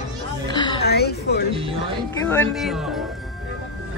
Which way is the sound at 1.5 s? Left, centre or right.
Centre.